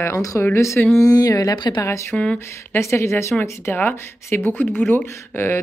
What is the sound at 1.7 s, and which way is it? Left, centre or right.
Speech, left.